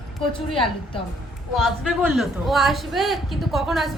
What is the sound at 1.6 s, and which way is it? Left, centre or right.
A man's voice, centre.